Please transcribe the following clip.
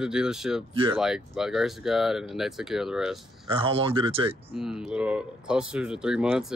The dealership, like by the grace of God, and then they took care of the rest. And how long did it take? A little closer to 3 months.